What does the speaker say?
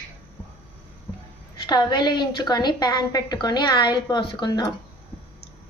Stove వెలిగించుకొని pan పెట్టుకొని oil పోసుకుందాం.